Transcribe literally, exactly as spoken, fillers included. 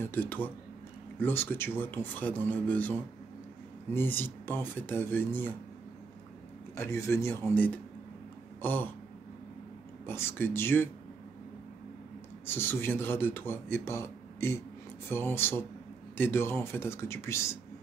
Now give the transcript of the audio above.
De toi, lorsque tu vois ton frère dans le besoin, n'hésite pas en fait à venir, à lui venir en aide. Or, parce que Dieu se souviendra de toi et, par, et fera en sorte, t'aidera en fait à ce que tu puisses.